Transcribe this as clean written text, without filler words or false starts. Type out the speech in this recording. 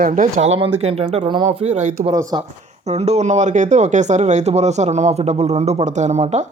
అంటే చాలామందికి ఏంటంటే రుణమాఫీ, రైతు భరోసా రెండు ఉన్న వారికి అయితే ఒకేసారి రైతు భరోసా, రుణమాఫీ డబ్బులు రెండు పడతాయన్నమాట.